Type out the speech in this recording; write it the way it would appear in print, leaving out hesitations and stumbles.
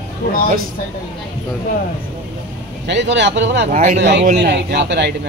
बस। चलिए थोड़ा यहाँ पर देखो ना, राइट में बोलना। यहाँ पे राइट में।